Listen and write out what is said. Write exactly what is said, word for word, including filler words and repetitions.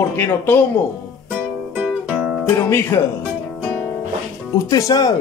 Porque no tomo. Pero, mija, usted sabe.